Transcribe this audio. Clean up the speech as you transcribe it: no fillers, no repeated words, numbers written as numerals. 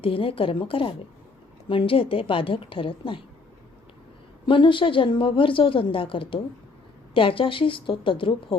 बुद्धीने कर्म करावे, म्हणजे ते बाधक ठरत नाही. मनुष्य जन्मभर जो धंदा करतो त्याच्याशीच तो तद्रूप.